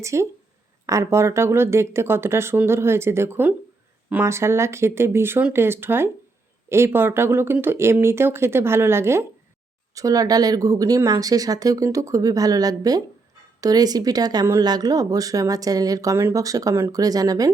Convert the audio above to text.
আর পরোটাগুলো দেখতে কতটা সুন্দর হয়েছে দেখুন, মাশাআল্লাহ, খেতে ভীষণ টেস্ট হয়। এই পরোটাগুলো কিন্তু এমনিতেও খেতে ভালো লাগে, ছোলার ডালের ঘুগনি মাংসের সাথেও কিন্তু খুবই ভালো লাগবে। তো রেসিপিটা কেমন লাগলো অবশ্যই আমার চ্যানেলের কমেন্ট বক্সে কমেন্ট করে জানাবেন।